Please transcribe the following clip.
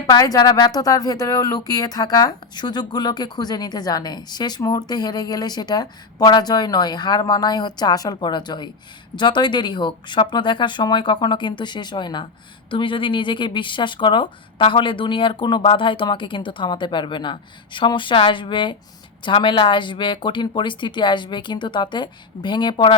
পায় যারা ব্যর্থতার ভেতরেও লুকিয়ে থাকা সুযোগগুলোকে খুঁজে নিতে জানে। শেষ মুহূর্তে হেরে গেলে সেটা পরাজয় নয়, হার মানাই হচ্ছে আসল পরাজয়। যতই দেরি হোক, স্বপ্ন দেখার সময় কখনো কিন্তু শেষ হয় না। তুমি যদি নিজেকে বিশ্বাস করো, তাহলে দুনিয়ার কোনো বাধাই তোমাকে কিন্তু থামাতে পারবে না। সমস্যা আসবে, ঝামেলা আসবে, কঠিন পরিস্থিতি আসবে, কিন্তু তাতে ভেঙে পড়ার।